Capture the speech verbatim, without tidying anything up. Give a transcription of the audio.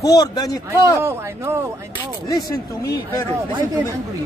For the niqab. I know, I know, I know. Listen to me, I know. Listen to me. Angry?